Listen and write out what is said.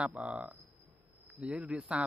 និយាយរៀបសារ។